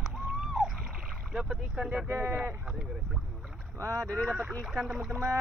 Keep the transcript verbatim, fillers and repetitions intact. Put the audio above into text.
Dapat ikan Dede. Wah, Dede dapat ikan teman-teman.